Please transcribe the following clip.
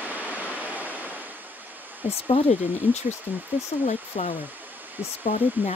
I spotted an interesting thistle-like flower, the spotted